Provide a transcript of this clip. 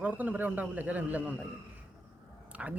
പ്രവർത്തനം വരെ ഉണ്ടാവില്ല ജലമില്ലെന്നുണ്ടെങ്കിൽ.